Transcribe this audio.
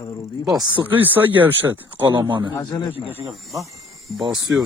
Bak sıkıysa gevşet kalamanı. Acele etme. Bak. Basıyor.